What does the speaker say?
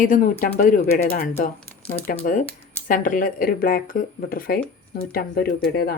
ഇത് 150 രൂപയുടേതാണ് കേട്ടോ. 150. സെൻറ്ററിൽ ഒരു ബ്ലാക്ക് ബട്ടർഫ്ലൈ 150 രൂപയുടേതാണ്.